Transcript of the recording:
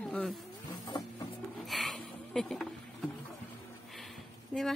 Di ba?